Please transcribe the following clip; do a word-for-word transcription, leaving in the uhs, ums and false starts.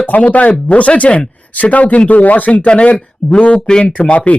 ক্ষমতায় বসেছেন, সেটাও কিন্তু ওয়াশিংটনের ব্লু প্রিন্ট মাফিক।